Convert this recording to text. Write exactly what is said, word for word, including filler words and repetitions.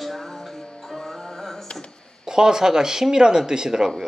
Kuasa가 힘이라는 뜻이더라고요.